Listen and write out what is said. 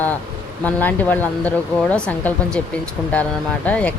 మనలాంటి వాళ్ళందరూ కూడా సంకల్పం చెప్పించుకుంటారనమాట.